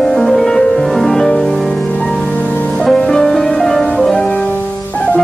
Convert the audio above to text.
(no speech)